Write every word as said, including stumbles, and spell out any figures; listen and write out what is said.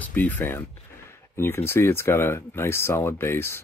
S B fan. And you can see it's got a nice solid base.